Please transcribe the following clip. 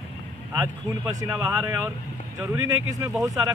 आज खून पसीना बाहर है और ज़रूरी नहीं कि इसमें बहुत सारा।